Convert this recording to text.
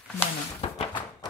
Bueno.